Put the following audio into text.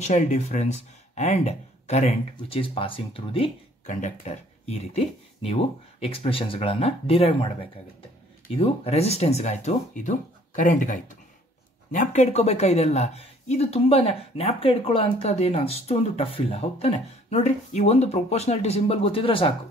Difference and current which is passing through the conductor. ಈ ರೀತಿ ನೀವು ಎಕ್ಸ್ಪ್ರೆಷನ್ಸ್ಗಳನ್ನು ಡಿರೈವ್ ಮಾಡಬೇಕಾಗುತ್ತೆ. ಇದು ರೆಸಿಸ್ಟೆನ್ಸ್ಗಾಯಿತು, ಇದು ಕರೆಂಟ್ಗಾಯಿತು. ಜ್ಞಾಪಕ ಇಟ್ಕೋಬೇಕಾ ಇದೆಲ್ಲ? ಇದು ತುಂಬ ಜ್ಞಾಪಕ ಇಟ್ಕೊಳ್ಳೋ ಅಂಥದ್ದೇನು ಅಷ್ಟೊಂದು ಟಫ್ ಇಲ್ಲ, ಹೌದಾನೆ? ನೋಡ್ರಿ, ಈ ಒಂದು ಪ್ರೊಪೋರ್ಷನಾಲಿಟಿ ಸಿಂಬಲ್ ಗೊತ್ತಿದ್ರೆ ಸಾಕು.